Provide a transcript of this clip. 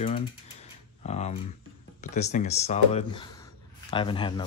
Doing. But this thing is solid. I haven't had no